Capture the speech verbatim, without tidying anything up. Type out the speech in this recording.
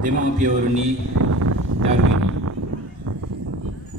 දෙමව්පියවරුනි, දරුවනි.